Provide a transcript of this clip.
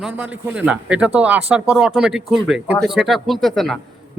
Normally খোলে না, এটা তো আসার পর অটোমেটিক খুলবে, কিন্তু সেটা খুলতেছে না।